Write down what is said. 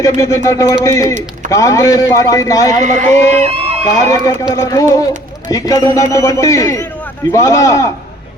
మీద ఉన్నటువంటి కాంగ్రెస్ పార్టీ నాయకులకు, కార్యకర్తలకు, ఇక్కడ ఉన్నటువంటి ఇవాళ.